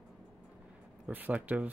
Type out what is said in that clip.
Reflective.